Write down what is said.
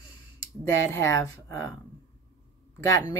that have gotten